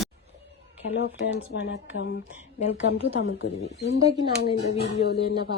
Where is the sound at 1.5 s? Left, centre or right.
Left.